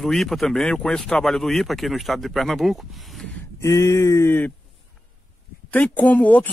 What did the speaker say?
Do IPA também, eu conheço o trabalho do IPA aqui no estado de Pernambuco. E tem como outros